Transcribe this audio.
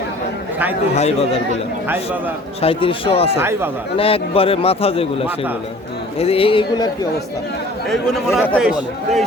High বাজারগুলো। High বাজার। 3700 আছে। হাই বাজার। মানে একবারে মাথা যেগুলো সেগুলো। এইগুলার কি অবস্থা? এইগুলো মনে হয় এটা কত বলে?